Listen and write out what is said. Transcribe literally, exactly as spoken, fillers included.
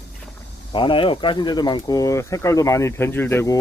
많아요. 까진 데도 많고 색깔도 많이 변질되고.